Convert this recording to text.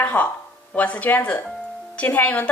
大家好，我是娟子，今天用。